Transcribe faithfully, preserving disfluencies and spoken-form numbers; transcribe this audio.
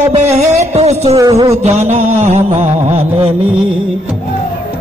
बेटुसु जनम लेली।